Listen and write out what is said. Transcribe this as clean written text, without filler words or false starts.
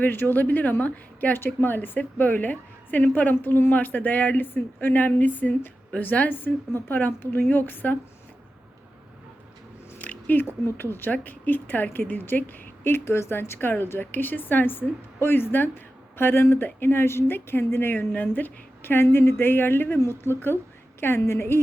Verici olabilir ama gerçek maalesef böyle. Senin paran pulun varsa değerlisin, önemlisin, özelsin ama paran pulun yoksa ilk unutulacak, ilk terk edilecek, ilk gözden çıkarılacak kişi sensin. O yüzden paranı da enerjini de kendine yönlendir. Kendini değerli ve mutlu kıl. Kendine iyi.